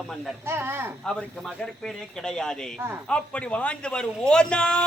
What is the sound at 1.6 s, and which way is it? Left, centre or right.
Speech, centre.